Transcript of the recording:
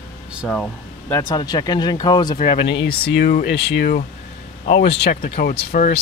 So that's how to check engine codes. If you're having an ECU issue, always check the codes first.